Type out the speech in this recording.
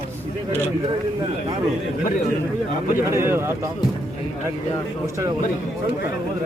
ಬರ್ರಿ.